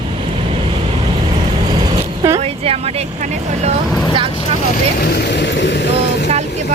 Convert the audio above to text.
ওই যে আমার এখানে হলো জালসা হবে, তো কালকে।